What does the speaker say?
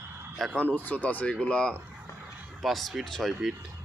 এখন উচ্চতা আছে এগুলা 5 ফিট 6 ফিট।